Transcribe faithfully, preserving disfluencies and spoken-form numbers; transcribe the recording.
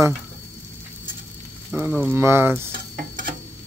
No nomás.